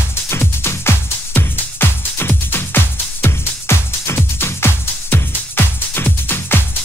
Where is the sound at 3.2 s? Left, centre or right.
Left.